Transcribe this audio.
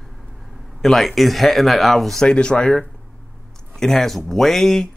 And like it had, and I will say this right here, it has way